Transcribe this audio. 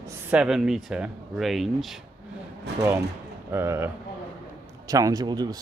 7 meter range from Challenger. We'll do the